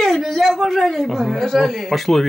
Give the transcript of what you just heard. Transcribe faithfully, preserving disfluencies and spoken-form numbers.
Я его жалею. Ага. Жалею. Пошло.